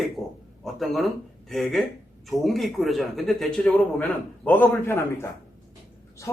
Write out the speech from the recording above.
있고 어떤 거는 되게 좋은 게 있고 이러잖아요. 근데 대체적으로 보면은 뭐가 불편합니까?